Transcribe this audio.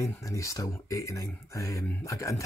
And he's still 89. I got into